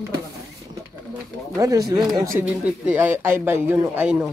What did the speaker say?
Brothers, ang 750, I buy, you know, I know.